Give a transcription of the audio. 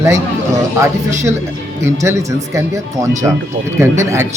Like artificial intelligence can be a conjunct, it can be an.